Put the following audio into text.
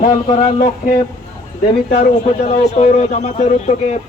সফল করার লক্ষ্যে দেবিদ্বার উপজেলা ও পৌর জামাতের উদ্যোগে।